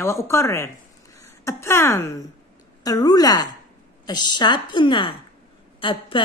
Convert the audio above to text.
وأكرر: a pen, a ruler, a sharpener, a.